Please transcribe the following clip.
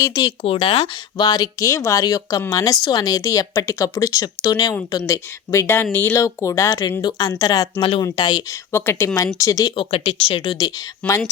ఇది కూడా వారికి వారి యొక్క మనస్సు అనేది ఎప్పటికప్పుడు చెప్తూనే ఉంటుంది. బిడ్డ, నీలో కూడా రెండు అంతరాత్మలు ఉంటాయి. ఒకటి మంచిది, ఒకటి చెడుది. మంచి.